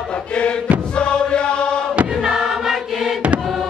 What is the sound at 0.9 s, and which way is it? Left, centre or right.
Chant, left.